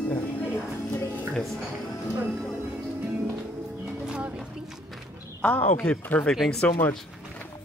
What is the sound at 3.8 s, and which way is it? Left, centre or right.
Music, centre.